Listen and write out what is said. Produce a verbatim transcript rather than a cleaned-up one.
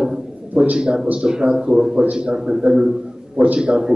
Pajcsikák, az csak rától a pajcsikákon belül, pajcsikákon.